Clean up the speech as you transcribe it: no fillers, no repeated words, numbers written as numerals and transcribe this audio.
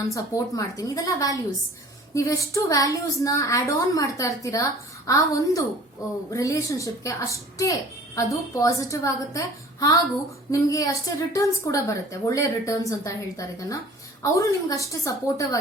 ನಾನು ಸಪೋರ್ಟ್ ಮಾಡ್ತೀನಿ. ಇದೆಲ್ಲ ವ್ಯಾಲ್ಯೂಸ್. ನೀವೆಷ್ಟು ವ್ಯಾಲ್ಯೂಸ್ ನ ಆಡ್ ಆನ್ ಮಾಡ್ತಾ ಇರ್ತೀರಾ ಆ ಒಂದು ರಿಲೇಶನ್ಶಿಪ್ಗೆ, ಅಷ್ಟೇ ಅದು ಪಾಸಿಟಿವ್ ಆಗುತ್ತೆ ಹಾಗೂ ನಿಮ್ಗೆ ಅಷ್ಟೇ ರಿಟರ್ನ್ಸ್ ಕೂಡ ಬರುತ್ತೆ. ಒಳ್ಳೆ ರಿಟರ್ನ್ಸ್ ಅಂತ ಹೇಳ್ತಾರೆ ಇದನ್ನ. ಅವರು ನಿಮ್ಗೆ ಅಷ್ಟೇ ಸಪೋರ್ಟಿವ್.